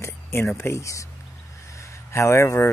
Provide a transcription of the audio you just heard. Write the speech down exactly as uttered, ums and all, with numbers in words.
inner peace. However,